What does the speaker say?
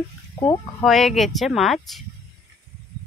Cook হয়ে গেছে মাছ।